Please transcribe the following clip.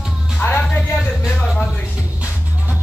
არაფერი არ დევს, მე ვარ მარტო ისინი.